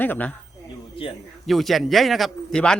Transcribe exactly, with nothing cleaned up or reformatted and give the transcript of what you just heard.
ครับนะ อยู่เจียน อยู่เจียนเย้ยนะครับที่บ้าน。